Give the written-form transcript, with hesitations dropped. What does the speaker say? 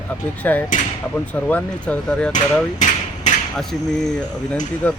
अपेक्षा आहे. आपण सर्वांनी सहकार्य करावी अशी मी विनंती करतो.